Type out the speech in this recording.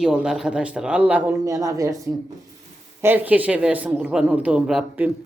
İyi oldu arkadaşlar. Allah olmayana versin. Herkese versin kurban olduğum Rabbim.